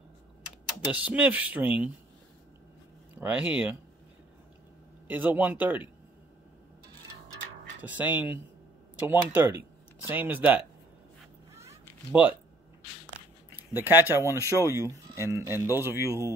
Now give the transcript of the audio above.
The Smith string right here is a 130. It's the same, it's a 130. Same as that. But the catch I want to show you, and those of you who